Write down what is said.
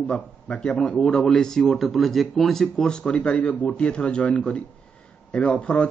ବାକି ଆପଣ OSSC, OSSS ଯେକୌଣସି କୋର୍ସ କରିପାରିବେ ଗୋଟିଏ ଥର ଜଏନ୍ କରି। ଏବେ ଅଫର୍।